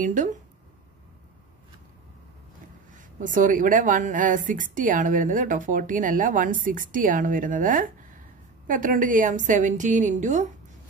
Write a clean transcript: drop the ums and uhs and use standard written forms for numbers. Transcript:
വീണ്ടും, സോറി, ഇവിടെ 160 ആണ് വരുന്നത് കേട്ടോ, 14 അല്ല, 160 ആണ് വരുന്നത്. അപ്പോൾ എത്ര കൊണ്ട് ചെയ്യാം? 17 ഇൻറ്റു